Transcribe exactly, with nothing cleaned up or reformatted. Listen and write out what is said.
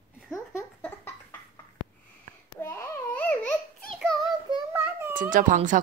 왜? 왜 찍어? 그만해. 진짜 방사.